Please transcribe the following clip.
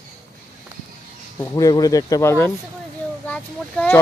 ঘুরে ঘুরে দেখতে পারবেন।